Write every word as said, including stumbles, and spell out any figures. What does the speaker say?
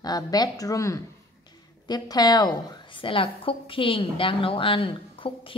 Uh, bedroom. Tiếp theo sẽ là cooking, đang nấu ăn, cooking.